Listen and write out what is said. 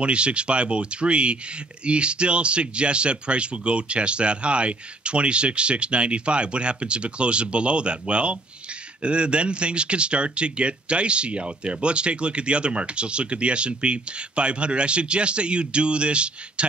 26,503. He still suggests that price will go test that high, 26,695. What happens if it closes below that? Well, then things can start to get dicey out there. But let's take a look at the other markets. Let's look at the S&P 500. I suggest that you do this type